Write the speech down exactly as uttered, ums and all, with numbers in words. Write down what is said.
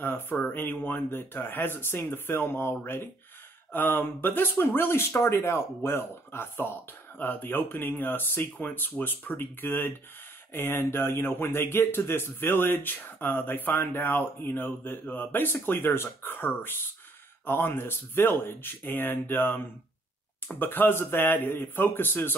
uh, for anyone that uh, hasn't seen the film already. Um, but this one really started out well, I thought. Uh, the opening uh, sequence was pretty good. And, uh, you know, when they get to this village, uh, they find out, you know, that uh, basically there's a curse on this village. And um, because of that, it, it focuses